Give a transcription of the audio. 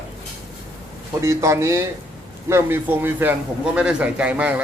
พอดีตอนนี้เริ่มมีแฟนผมก็ไม่ได้ใส่ใจมากแล้ว